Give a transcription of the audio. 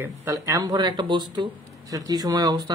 তাহলে এম ভরের একটা বস্তু, সেটা টি সময় অবস্থান।